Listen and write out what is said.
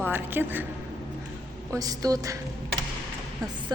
Паркінг. Ось тут. На.